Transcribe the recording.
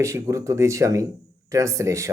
বেশি গুরুত্ব দিয়েছি আমি ট্রান্সলেশন।